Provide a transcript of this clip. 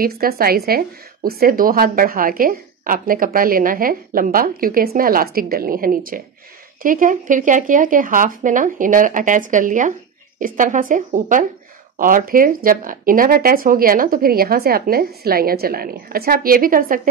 Sleeves का size है उससे 2 हाथ बढ़ा के आपने कपड़ा लेना है लंबा, क्योंकि इसमें इलास्टिक डलनी है नीचे, ठीक है। फिर क्या किया कि हाफ में ना इनर अटैच कर लिया इस तरह से ऊपर, और फिर जब इनर अटैच हो गया ना तो फिर यहाँ से आपने सिलाइयाँ चलानी है। अच्छा, आप ये भी कर सकते